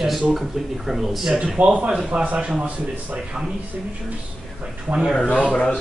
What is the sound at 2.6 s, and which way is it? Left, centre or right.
Speech, right.